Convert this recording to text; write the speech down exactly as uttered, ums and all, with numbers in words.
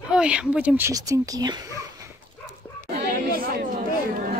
Ой, будем чистенькие.